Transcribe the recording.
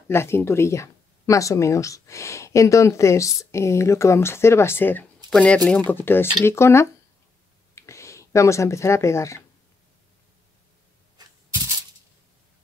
La cinturilla, más o menos. Entonces lo que vamos a hacer va a ser ponerle un poquito de silicona. Vamos a empezar a pegar.